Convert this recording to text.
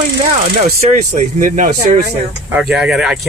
Now? No, seriously. No, seriously. Okay, right here. Okay, I got it. I can't.